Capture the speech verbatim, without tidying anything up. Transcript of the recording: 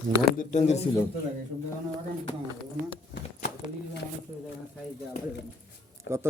মন্দির টন্দির ছিল। কত।